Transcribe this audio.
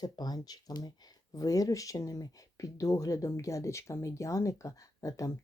Степанчиками, вирощеними під доглядом дядечка Медяника на.